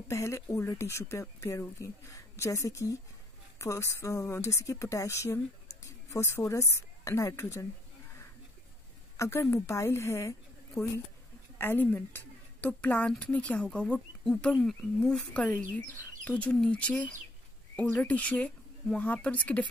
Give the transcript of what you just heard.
पहले older tissue पे appear होगी, जैसे कि potassium, phosphorus, nitrogen. अगर मोबाइल है कोई एलिमेंट तो प्लांट में क्या होगा, वो ऊपर मूव करेगी तो जो नीचे ओल्डर टिश्यू है वहां पर उसकी।